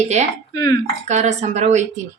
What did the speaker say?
ಐತೆ. ಖಾರ ಸಾಂಬಾರ ಒಯ್ತೀನಿ.